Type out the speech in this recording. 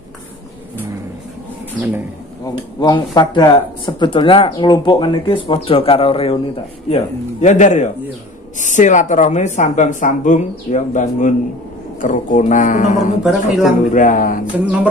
Ngene. Wong pada sebetulnya nglumpuk ngene iki wis padha karo reuni ta. Iya. Ya Dar ya. Iya. Silaturahmi sambang sambung ya bangun kerukunan. Nomormu barang ilang. Seduluran. Sing nomor.